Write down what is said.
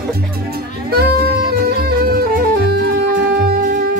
(no speech)